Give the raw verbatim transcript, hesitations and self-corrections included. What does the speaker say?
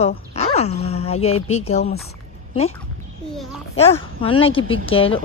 Ah, you're a big girl, mos. Ne? Yeah. Yeah, ngwana ke big girl.